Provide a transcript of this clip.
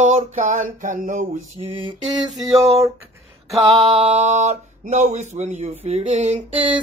Can know is you is your car. Know is when you feeling is.